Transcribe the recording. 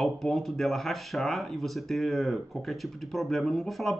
Ao ponto dela rachar e você ter qualquer tipo de problema. Eu não vou falar